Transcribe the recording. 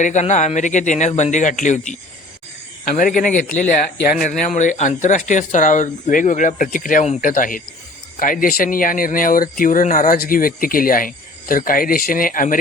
नागरिकांना अमेरिकेत येण्यास बंदी घातली होती. अमेरिकेने घेतलेल्या या निर्णयामुळे आंतरराष्ट्रीय स्तरावर वेगवेगळ्या प्रतिक्रिया उमटत आहेत. काही देशांनी या निर्णयावर तीव्र नाराजगी व्यक्त केली आहे, तर काही देशांनी.